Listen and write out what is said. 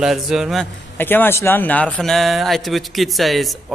Zo'rmi? Aka, mana shularning narxini aytib o'tib ketsangiz.